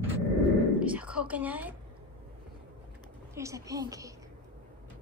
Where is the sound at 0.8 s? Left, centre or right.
Centre.